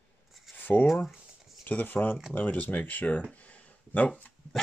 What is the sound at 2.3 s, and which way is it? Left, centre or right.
Speech, left.